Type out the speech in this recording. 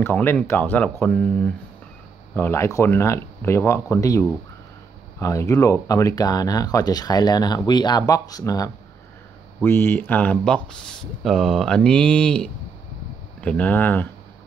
ของเล่นเก่าสำหรับคน หลายคนนะฮะโดยเฉพาะคนที่อยู่ ยุโรปอเมริกานะฮะเขาจะใช้แล้วนะฮะ VR Box นะครับ VR Box อันนี้ เดี๋ยวนะ